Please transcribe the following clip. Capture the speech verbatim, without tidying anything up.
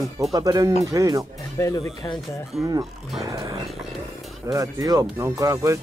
Un peperoncino. È bello piccante. Mm. Ragazzi, io non ancora questo.